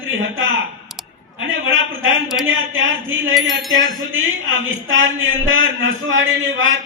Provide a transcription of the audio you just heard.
હતા અને વડાપ્રધાન બન્યા ત્યારથી લઈને અત્યાર સુધી આ વિસ્તારની અંદર નસવાડીની વાત.